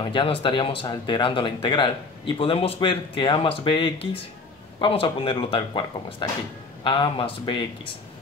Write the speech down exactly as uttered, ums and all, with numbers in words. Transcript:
Ya no estaríamos alterando la integral y podemos ver que a más bx, vamos a ponerlo tal cual como está aquí, a más bx.